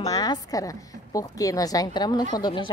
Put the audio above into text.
Máscara, porque nós já entramos no condomínio, já.